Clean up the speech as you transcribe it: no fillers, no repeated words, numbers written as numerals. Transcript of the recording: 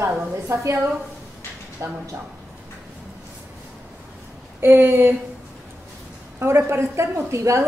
Desafiados, estamos chao. Ahora, para estar motivado.